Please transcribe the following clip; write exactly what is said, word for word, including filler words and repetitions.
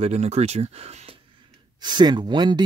Than a creature. Send one D.